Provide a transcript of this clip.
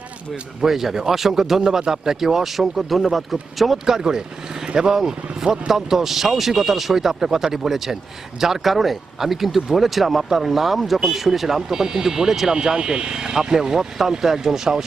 বয়ে যাবে। অসংখ্য ধন্যবাদ আপনাকে, অসংখ্য ধন্যবাদ। খুব চমৎকার করে এবং অত্যন্ত সাহসিকতার সহিত আপনি কথাটি বলেছেন, যার কারণে আমি কিন্তু বলেছিলাম, আপনার নাম যখন শুনেছিলাম তখন কিন্তু বলেছিলাম যে আঙ্কেল আপনি অত্যন্ত একজন সাহসী।